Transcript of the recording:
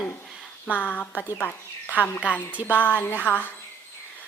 มาปฏิบัติธรรมกันที่บ้านนะคะ